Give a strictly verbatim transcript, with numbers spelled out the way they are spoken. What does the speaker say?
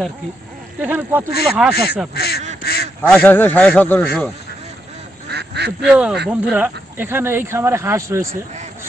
আর কি। এখানে কতগুলো হাঁস আছে আপনার? হাঁস আছে সাড়ে সতেরোশো। তো প্রিয় বন্ধুরা, এখানে এই খামারে হাঁস রয়েছে।